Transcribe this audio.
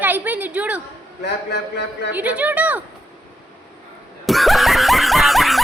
అయిపోయింది, ఇటు చూడు. Clap clap clap clap. ఇటు చూడు.